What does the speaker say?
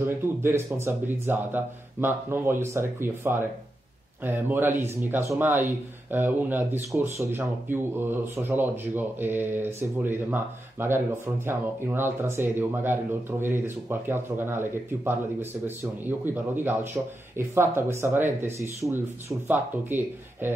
Gioventù deresponsabilizzata, ma non voglio stare qui a fare moralismi, casomai un discorso diciamo più sociologico, se volete, ma magari lo affrontiamo in un'altra sede o magari lo troverete su qualche altro canale che più parla di queste questioni. Io qui parlo di calcio e fatta questa parentesi sul fatto che